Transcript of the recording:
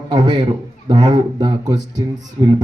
Aware how the questions will.